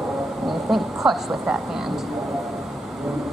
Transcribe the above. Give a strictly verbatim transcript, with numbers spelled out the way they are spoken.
And you think push with that hand.